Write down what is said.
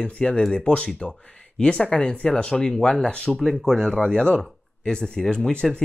De depósito. Y esa carencia las All-in-One la suplen con el radiador. Es decir, es muy sencillo.